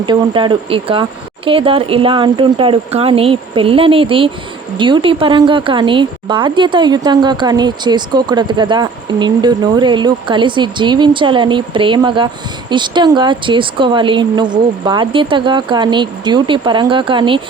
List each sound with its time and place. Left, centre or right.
0.0 s speech: centre